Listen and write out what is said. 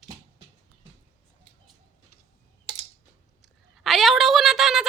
एवढा उन्हात.